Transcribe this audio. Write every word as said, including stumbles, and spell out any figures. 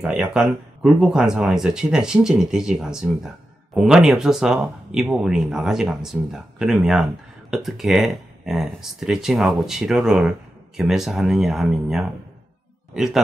그러니까 약간 굴곡한 상황에서 최대한 신전이 되지가 않습니다. 공간이 없어서 이 부분이 나가지가 않습니다. 그러면 어떻게 스트레칭하고 치료를 겸해서 하느냐 하면요. 일단